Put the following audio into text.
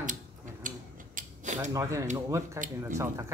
Lại nói thế này nộ mất khách, lần sau thằng.